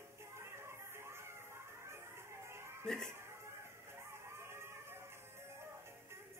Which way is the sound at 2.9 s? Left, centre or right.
Centre.